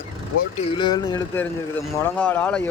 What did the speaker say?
போட்டு இழுன்னு இழுத்து எறிஞ்சிருக்குது. முழங்காலால்.